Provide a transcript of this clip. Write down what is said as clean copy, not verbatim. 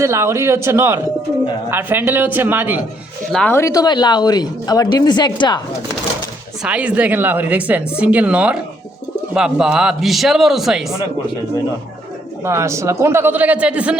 লাহোরির হচ্ছে নর আর ফ্যান্ডেলের হচ্ছে মাদি। লাহোরি তো ভাই লাহোরি, আবার ডিম দিছে একটা। সাইজ দেখেন লাহোরি, দেখছেন সিঙ্গেল নর, বাবা বিশাল বড় সাইজ। অনেক বড় সাইজ ভাই নর। মাশাআল্লাহ। কোনটা কত টাকা চাইতেছেন?